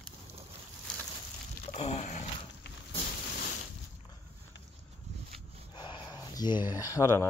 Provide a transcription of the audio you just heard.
Yeah, I don't know.